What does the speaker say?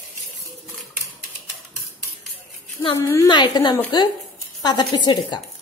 നന്നായിട്ട് നമുക്ക് പതപ്പിച്ചെടുക്കാം.